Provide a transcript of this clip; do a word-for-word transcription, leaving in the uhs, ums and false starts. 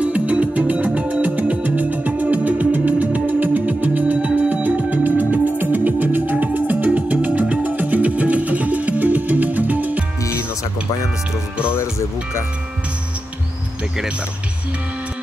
Y nos acompañan nuestros brothers de Buca de Querétaro.